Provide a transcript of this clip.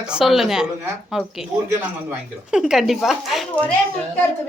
சொல்லுங்க. சொல்லுங்க. ஓகே. ஊருக்கே நாங்க வந்து வாங்கிக்கிறோம். கண்டிப்பா. ஒரே.